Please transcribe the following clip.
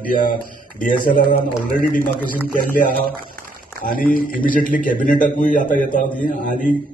DSLRान already demarcation केल्लें आहा आनी इमिजिएटली कॅबिनेटाकूय आतां येता ती आनी.